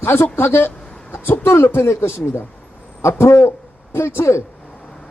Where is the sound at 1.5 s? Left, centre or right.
Left.